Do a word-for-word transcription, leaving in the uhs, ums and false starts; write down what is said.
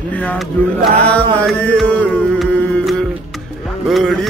Ìrìn àjò láwáyé o. Orí.